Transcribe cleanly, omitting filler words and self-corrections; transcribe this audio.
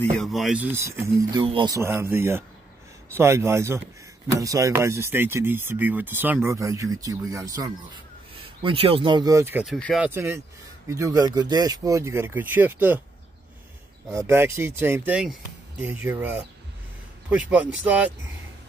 The visors, and you do also have the side visor. Now the side visor states it needs to be with the sunroof. As you can see, we got a sunroof. Windshield's no good. It's got two shots in it. You do got a good dashboard. You got a good shifter. Back seat, same thing. There's your push button start.